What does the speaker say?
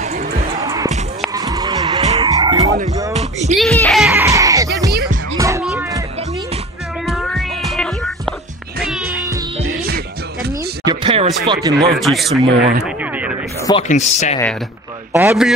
You wanna go? Yes! Dead meme? You meme? Dead meme? Dead meme? Your parents fucking loved you some more. Fucking sad. Obviously.